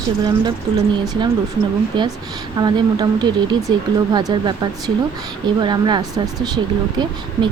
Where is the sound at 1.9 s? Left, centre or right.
Centre.